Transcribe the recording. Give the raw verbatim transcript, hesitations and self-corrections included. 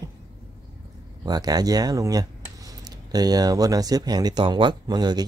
và cả giá luôn nha. Thì bên đang ship hàng đi toàn quốc mọi người.